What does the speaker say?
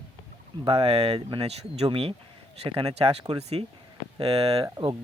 বা মানে জমি, সেখানে চাষ করেছি।